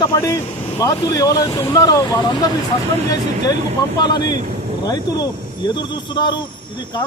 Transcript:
పడి బాధ్యులు ఎవరైతే ఉన్నారో వారందరినీ సస్పెండ్ చేసి జైలుకు పంపాలని రైతులు ఎదురు చూస్తున్నారు. ఇది.